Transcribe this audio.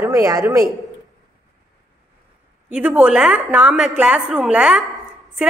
அருமை அருமை. இதுபோல் நாம் கிளாஸ் ரூமில்.